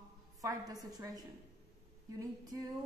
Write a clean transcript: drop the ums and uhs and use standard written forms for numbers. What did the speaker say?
fight the situation. You need to